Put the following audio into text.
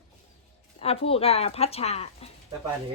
อาผู้กับพัชชา แต่ป่านนี้